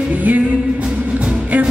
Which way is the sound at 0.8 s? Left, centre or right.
Centre.